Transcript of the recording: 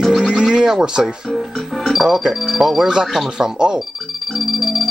Yeah, we're safe. Okay. Oh, where's that coming from? Oh!